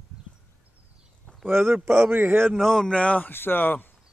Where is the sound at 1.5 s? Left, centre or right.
Right.